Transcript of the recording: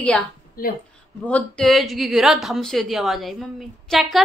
गया। लो। बहुत तेज की गिरा, धम से दी आवाज आई। मम्मी चेक कर।